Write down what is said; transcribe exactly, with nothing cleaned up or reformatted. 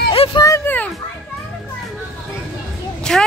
Efendim.